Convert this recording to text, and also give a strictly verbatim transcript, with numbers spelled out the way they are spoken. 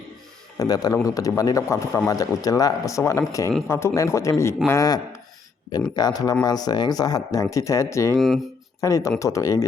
ตั้งแต่ตายลงถึงปัจจุบันนี้รับความทุกข์ทรมานจากอุจจาระปัสสาวะน้ำแข็งความทุกข์ในอนาคตยังมีอีกมาก เป็นการทรมานแสนสาหัสอย่างที่แท้จริงถ้านี่ต้องโทษตัวเอง